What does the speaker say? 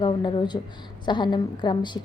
ఉన్న రోజు. సహనం, క్రమశిక్షణ.